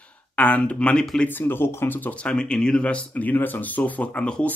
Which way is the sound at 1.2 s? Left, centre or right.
Left.